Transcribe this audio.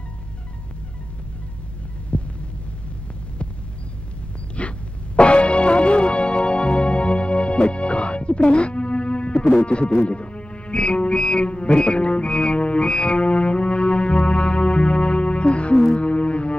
My God, ఇప్పుడెలా? ఇప్పుడు నేను చేసేది ఏం లేదు, బయటపడండి.